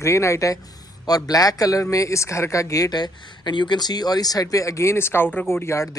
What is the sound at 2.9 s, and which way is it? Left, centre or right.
Speech, left.